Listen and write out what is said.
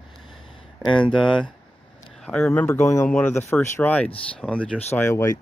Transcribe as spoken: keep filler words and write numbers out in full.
And uh, I remember going on one of the first rides on the Josiah White.